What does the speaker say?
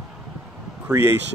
Creation.